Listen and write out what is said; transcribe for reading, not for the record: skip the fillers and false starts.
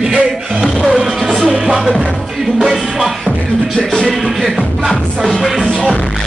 Behave. The world is consumed by the devil's evil ways. That's why haters project shade, but can't block the sun's rays. It's all.